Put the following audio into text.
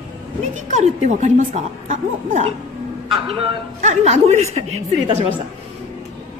メディカルってわかりますか？あ、もうまだ。あ、今。あ、今ごめんなさい。失礼いたしました。